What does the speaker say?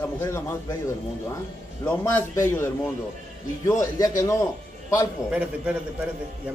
La mujer es lo más bello del mundo, ¿ah? Lo más bello del mundo. Y yo, el día que no palpo. Espérate, espérate, espérate. Ya.